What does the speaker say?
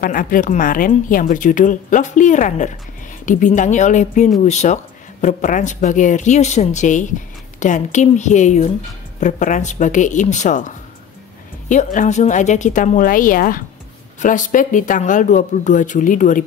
April kemarin yang berjudul Lovely Runner, dibintangi oleh Byun Woo Seok berperan sebagai Ryu Sun Jae dan Kim Hye Yoon berperan sebagai Im Sol. Yuk langsung aja kita mulai ya. Flashback di tanggal 22 Juli.